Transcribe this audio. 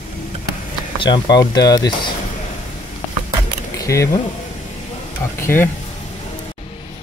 Jump out this cable. Okay.